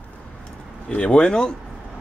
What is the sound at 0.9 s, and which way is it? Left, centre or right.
Speech, centre.